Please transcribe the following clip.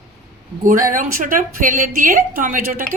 গোড়ার অংশটা ফেলে দিয়ে টমেটোটাকে।